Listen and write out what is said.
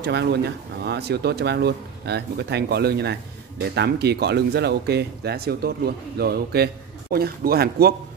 Cho bác luôn nhá. Đó, siêu tốt cho bác luôn. Đấy, một cái thanh cọ lưng như này để tắm kỳ cọ lưng rất là ok, giá siêu tốt luôn. Rồi ok. Ô nhá, đũa Hàn Quốc.